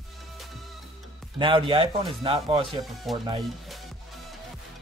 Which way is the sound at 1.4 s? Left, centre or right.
Centre.